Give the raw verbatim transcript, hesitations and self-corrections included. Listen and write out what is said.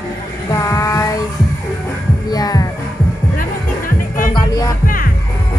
Guys, lihat. Kalau nggak lihat.